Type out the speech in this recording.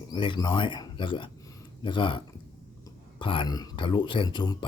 เล็กน้อย แล้วก็ ผ่านทะลุเส้นซุ้มไป